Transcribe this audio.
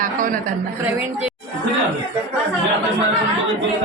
दाखव ना त्यांना. प्रवीण.